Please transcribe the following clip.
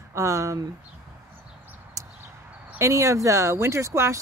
Any of the winter squash